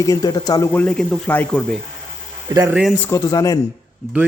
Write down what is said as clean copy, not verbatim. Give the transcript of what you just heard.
কিন্তু এটা চালু করলে কিন্তু ফ্লাই করবে। এটার রেঞ্জ কত জানেন? 2।